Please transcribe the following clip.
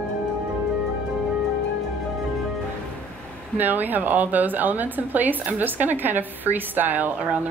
Now we have all those elements in place. I'm just gonna kind of freestyle around the